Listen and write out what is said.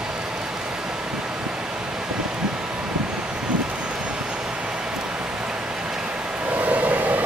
(no speech)